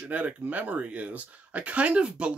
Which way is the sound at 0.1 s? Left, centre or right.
Right.